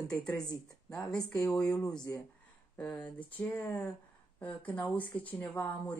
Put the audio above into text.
Te-ai trezit, da? Vezi că e o iluzie. De ce când auzi că cineva a murit,